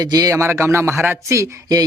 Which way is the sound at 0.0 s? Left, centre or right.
Right.